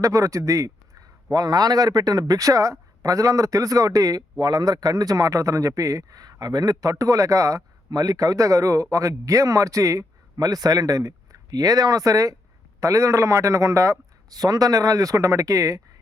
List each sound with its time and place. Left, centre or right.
0.0 s a man's voice: right
7.0 s a man's voice: right
12.8 s a man's voice: right